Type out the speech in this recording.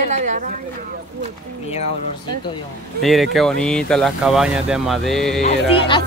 Mire qué bonitas las cabañas de madera.